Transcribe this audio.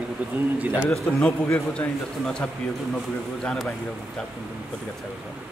जुन जिल्ला जस्तो नपुगेको चाहिँ, जस्तो नछापिएको नपुगेको जान बाँकी रहेको किताब कुन कुन कति कक्षाको छ?